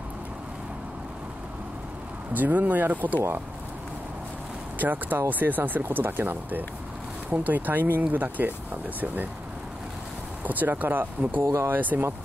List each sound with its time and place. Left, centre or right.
2.3 s speech: right
4.7 s speech: right
10.4 s speech: right